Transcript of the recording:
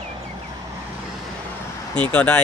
นี่ก็ได้